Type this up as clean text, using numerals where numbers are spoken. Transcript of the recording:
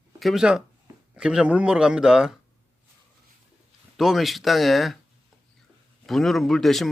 개미사 물 먹으러 갑니다. 도우미 식당에 분유를 물 대신.